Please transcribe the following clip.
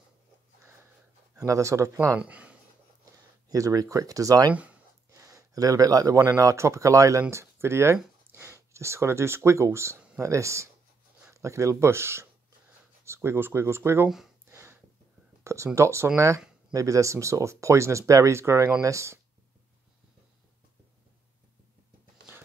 Another sort of plant. Here's a really quick design. A little bit like the one in our tropical island video. Just got to do squiggles like this, like a little bush. Squiggle, squiggle, squiggle. Put some dots on there. Maybe there's some sort of poisonous berries growing on this.